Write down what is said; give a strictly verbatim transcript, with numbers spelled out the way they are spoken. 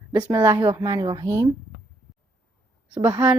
Bismillahirrahmanirrahim. Subhan.